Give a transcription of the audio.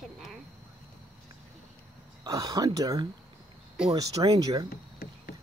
In there. A hunter or a stranger.